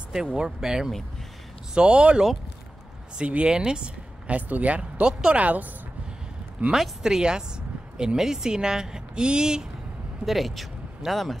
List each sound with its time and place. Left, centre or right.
0.1 s speech: centre
6.7 s speech: centre
10.2 s speech: centre